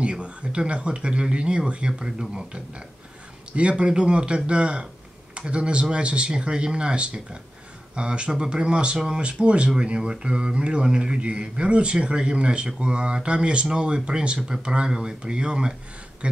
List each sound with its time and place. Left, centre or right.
0.0 s speech: right
9.2 s speech: right